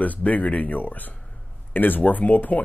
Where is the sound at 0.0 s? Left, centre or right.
Left.